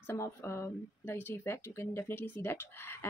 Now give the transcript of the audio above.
Some of the itchy effect, you can definitely see that.